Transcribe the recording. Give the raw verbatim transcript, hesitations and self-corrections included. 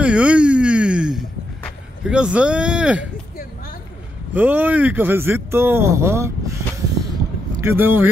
Ay, fíjese. Ay, cafecito. ¿Ah? Aquí tenemos.